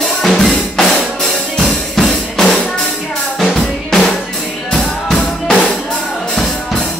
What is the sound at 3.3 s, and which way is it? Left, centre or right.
Drum, centre.